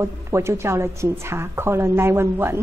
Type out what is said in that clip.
我就叫了警察，call 了 911。